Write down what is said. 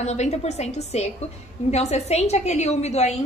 90% seco, então você sente aquele úmido ainda.